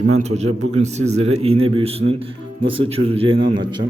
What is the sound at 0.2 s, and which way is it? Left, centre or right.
A man's voice, right.